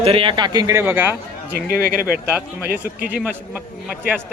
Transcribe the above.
तर या काकींकडे बघा झिंगे वगैरे भेटतात, म्हणजे सुकी जी मच्छी असते.